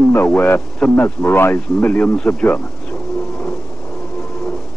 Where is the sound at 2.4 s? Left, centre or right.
Left.